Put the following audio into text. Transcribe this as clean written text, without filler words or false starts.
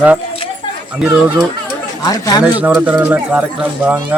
ఈరోజు గణేష్ నవరాత్రుల కార్యక్రమం భాగంగా.